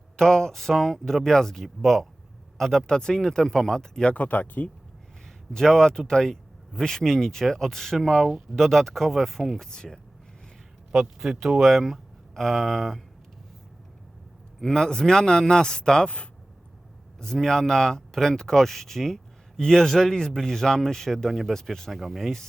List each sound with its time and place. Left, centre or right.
0.2 s speech: centre
2.8 s speech: centre
4.1 s speech: left
5.5 s speech: centre
11.2 s speech: centre
14.6 s speech: centre
17.2 s speech: centre